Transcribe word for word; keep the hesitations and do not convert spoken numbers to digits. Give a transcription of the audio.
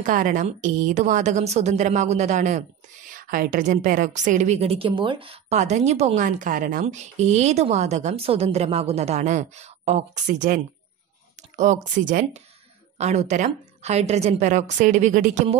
കാരണം ഏത് വാതകം സ്വതന്ത്രമാകുന്നതാണ്? ഹൈഡ്രജൻ പെറോക്സൈഡ് വിഘടിക്കുമ്പോൾ പതഞ്ഞു പൊങ്ങാൻ കാരണം ഏത് വാതകം സ്വതന്ത്രമാകുന്നതാണ്? ഓക്സിജൻ. ഓക്സിജൻ ആണ് ഉത്തരം. Hydrogen peroxide വിഘടിക്കുമ്പോൾ.